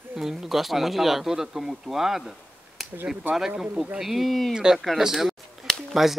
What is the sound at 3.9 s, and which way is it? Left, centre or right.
Speech, centre.